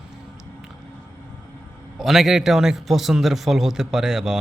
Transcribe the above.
অনেকের এটা অনেক পছন্দের ফল হতে পারে বা।